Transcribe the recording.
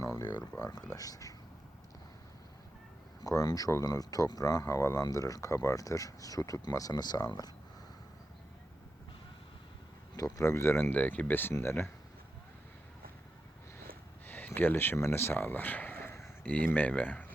Oluyor bu arkadaşlar. Koymuş olduğunuz toprağı havalandırır, kabartır, su tutmasını sağlar. Toprak üzerindeki besinleri gelişimini sağlar. İyi meyve.